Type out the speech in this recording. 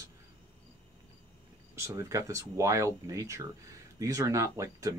So they've got this wild nature. These are not like